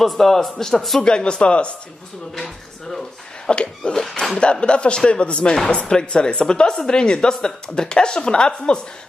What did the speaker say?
וואס דו האסט, נישט א צוגאנג וואס דו האסט. און וואס אבער ברענגט זיך עס ארויס? אקעי, מ'דארף פארשטיין וואס דאס מיינט, וואס ברענגט עס ארויס, אבער דאס איז דער ענין, דאס איז דער קשר פון עצמות.